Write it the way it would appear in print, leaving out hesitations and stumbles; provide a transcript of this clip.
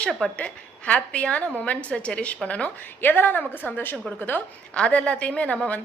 சந்தோஷப்பட்டு ஹாப்பியான மொமெண்ட்ஸை செரிஷ் பண்ணணும். எதெல்லாம் நமக்கு சந்தோஷம் கொடுக்குதோ அது எல்லாத்தையுமே நம்ம வந்து.